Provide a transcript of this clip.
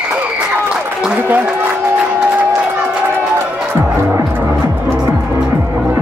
Vieni qua.